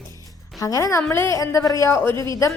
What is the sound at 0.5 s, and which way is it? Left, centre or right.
Music, left.